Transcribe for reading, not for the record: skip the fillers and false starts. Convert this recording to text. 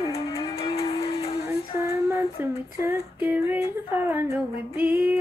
Months and months and we took it really far. I know we'd be.